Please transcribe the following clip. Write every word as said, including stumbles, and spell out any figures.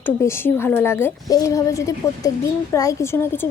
একটু বেশি ভালো লাগে। এইভাবে যদি প্রত্যেক দিন প্রায় কিছু না কিছু।